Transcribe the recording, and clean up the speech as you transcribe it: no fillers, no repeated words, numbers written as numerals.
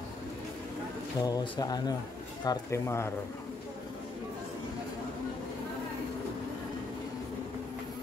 So sa ano, Cartimar.